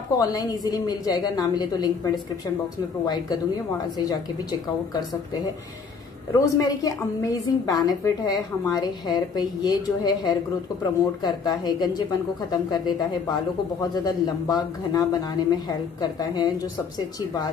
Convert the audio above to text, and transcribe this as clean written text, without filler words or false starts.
आपको online easily मिल जाएगा, ना मिले तो लिंक मैं डिस्क्रिप्शन बॉक्स में प्रोवाइड कर दूंगी, वहां से जाके भी चेकआउट कर सकते हैं। रोजमेरी के अमेजिंग बेनिफिट है हमारे हेयर पे। ये जो है हेयर ग्रोथ को प्रमोट करता है, गंजेपन को खत्म कर देता है, बालों को बहुत ज्यादा लंबा घना बनाने में हेल्प करता है। जो सबसे अच्छी बात।